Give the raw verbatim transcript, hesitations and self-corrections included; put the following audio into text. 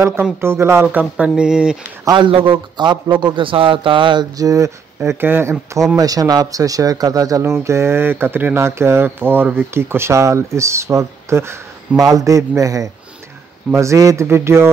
Welcome to Gilal company. आज लोगों आप लोगों के साथ आज एक इंफॉर्मेशन आपसे शेयर करता चलूँ कि कतरीना कैफ और विक्की कौशल इस वक्त मालदीव में है। मज़ीद वीडियो।